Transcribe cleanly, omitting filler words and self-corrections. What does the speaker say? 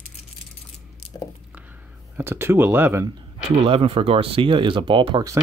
That's a 211. 211 for Garcia is a ballpark single.